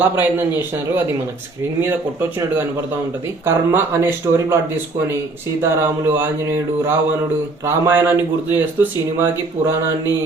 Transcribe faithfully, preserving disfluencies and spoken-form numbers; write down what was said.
ప్రయత్నం చేసినారు. అది మనకు స్క్రీన్ మీద కొట్టొచ్చినట్టు కనపడతా ఉంటది. కర్మ అనే స్టోరీ ప్లాట్ తీసుకొని సీతారాములు, ఆంజనేయుడు, రావణుడు, రామాయణాన్ని గుర్తు చేస్తూ సినిమాకి పురాణాన్ని.